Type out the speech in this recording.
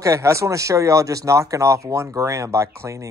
Okay, I just want to show y'all just knocking off 1 gram by cleaning.